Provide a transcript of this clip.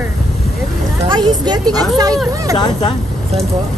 Ay, he's getting excited. Saan, saan? Saan po?